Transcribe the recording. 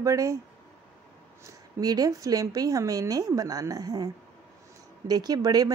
बड़े। Medium flame पे ही हमें इन्हें बनाना है। देखिए बड़े।